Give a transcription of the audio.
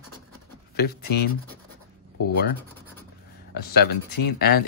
15, 4, a 17, and